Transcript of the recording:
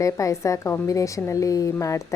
ಪಾಯಸ ಕಾಂಬಿನೇಷನಲ್ಲಿ ಮಾಡ್ತಾ.